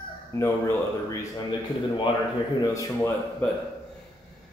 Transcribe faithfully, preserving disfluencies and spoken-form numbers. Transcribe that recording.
No real other reason. I mean, there could have been water in here, who knows from what, but.